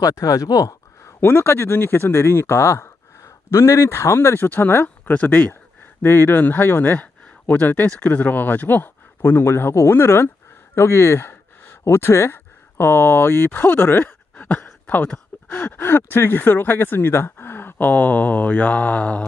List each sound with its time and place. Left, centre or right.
0.0 s speech: left
1.3 s speech: left
14.4 s a sound: left
15.5 s speech: left